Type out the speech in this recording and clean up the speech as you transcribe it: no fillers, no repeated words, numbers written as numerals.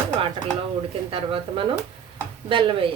వాటర్లో ఉడికిన తర్వాత మనం బెల్లం వేయాలి.